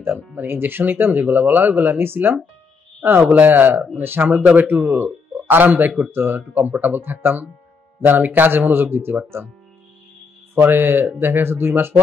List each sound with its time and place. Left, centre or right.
0.5 s speech: right
3.3 s speech: right
4.0 s speech: right
4.3 s speech: right
10.5 s speech: right